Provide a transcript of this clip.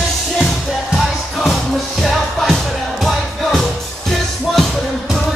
That ice cold Michelle fight for that white gold. This one for them.